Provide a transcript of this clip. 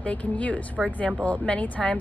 They can use. For example, many times